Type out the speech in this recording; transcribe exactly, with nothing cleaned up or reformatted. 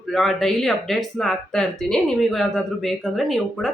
Daily ಅಪ್ಡೇಟ್ಸ್ನ ಹಾಕ್ತಾ ಇರ್ತೀನಿ. ನಿಮಗೆ ಯಾವುದಾದ್ರೂ ಬೇಕಂದರೆ ನೀವು ಕೂಡ.